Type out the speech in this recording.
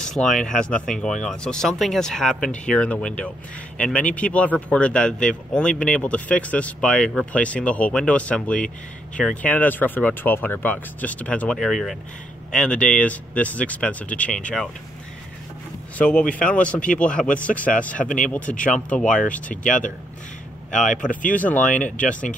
This line has nothing going on. So something has happened here in the window. And many people have reported that they've only been able to fix this by replacing the whole window assembly. Here in Canada, it's roughly about 1,200 bucks. Just depends on what area you're in. And the day is, this is expensive to change out. So what we found was some people with success have been able to jump the wires together. I put a fuse in line just in